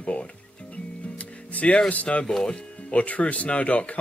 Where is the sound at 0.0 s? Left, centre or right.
Left.